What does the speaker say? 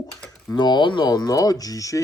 No, no, no, dzisiaj.